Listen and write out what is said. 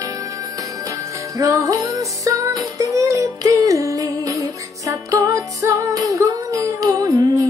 Rohon son tilip-tilip, sakot son gunyi-unyi.